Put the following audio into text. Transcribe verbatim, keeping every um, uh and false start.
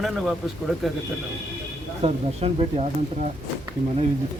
ಹಣನ ವಾಪಸ್ ಕೊಡೋಕ್ಕಾಗತ್ತೆ ನಾವು? ಸರ್, ದರ್ಶನ್ ಭೇಟಿ ಆದ ನಂತರ ನಿಮ್ಮ ಮನೆ ವಿಸಿಟ್.